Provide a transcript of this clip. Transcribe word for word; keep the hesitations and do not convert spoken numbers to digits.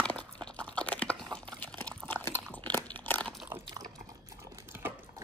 (no speech)